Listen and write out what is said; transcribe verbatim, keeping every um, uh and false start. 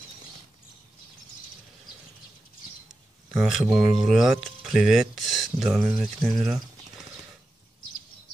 Нахи бо мебурояд. Привет, далее мекунем ира.